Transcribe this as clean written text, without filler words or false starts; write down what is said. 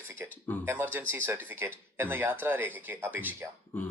Emergency certificate എന്ന യാത്രാരേഖയ്ക്ക് അപേക്ഷിക്കാം.